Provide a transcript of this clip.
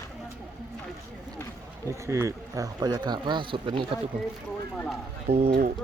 นี่คือบรรยากาศล่าสุดวันนี้ครับทุกคน ปู